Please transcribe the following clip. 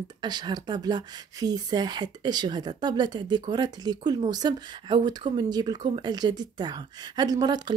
أشهر طابله في ساحة الشهداء، طابله تاع ديكورات اللي كل موسم عودتكم نجيب لكم الجديد تاعها. هاد المرة.